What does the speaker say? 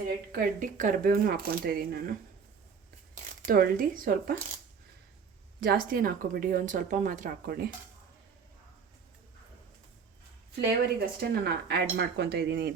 ಎರಡು ಕಡ್ಡಿ ಕರಿಬೇವನ್ನು ಹಾಕ್ಕೊತಾ ಇದ್ದೀನಿ ನಾನು. ತೊಳೆದು ಸ್ವಲ್ಪ, ಜಾಸ್ತಿ ಏನು ಹಾಕೋಬಿಡಿ, ಒಂದು ಸ್ವಲ್ಪ ಮಾತ್ರ ಹಾಕ್ಕೊಳ್ಳಿ. ಫ್ಲೇವರಿಗಷ್ಟೇ ನಾನು ಆ್ಯಡ್ ಮಾಡ್ಕೊತಾ ಇದ್ದೀನಿ.